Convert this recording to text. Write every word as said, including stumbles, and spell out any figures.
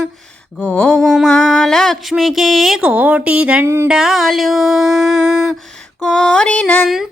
గోవు మా లక్ష్మికి కోటి దండాలు. కోరినంత.